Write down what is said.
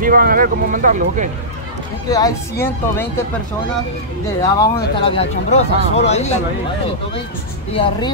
Sí van a ver cómo mandarlos, ¿o qué? Es que hay 120 personas de abajo donde está la vieja chambrosa, solo ahí, 120. Y arriba.